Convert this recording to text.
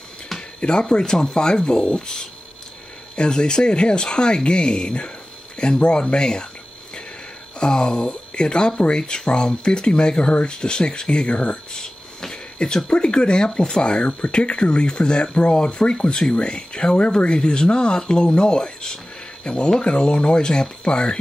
It operates on 5 volts. As they say, it has high gain and broadband. It operates from 50 megahertz to 6 gigahertz. It's a pretty good amplifier, particularly for that broad frequency range. However, it is not low noise. And we'll look at a low noise amplifier.